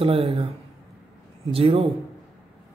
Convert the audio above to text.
चला जाएगा 0।